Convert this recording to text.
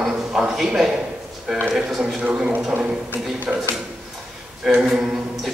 Brændte helt af, eftersom vi slukkede motoren en del før tid.